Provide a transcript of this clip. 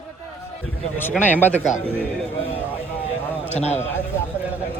ಎಷ್ಟು ಕಣ? 80ಕ್ಕ? ಚೆನ್ನಾಗಿದೆ.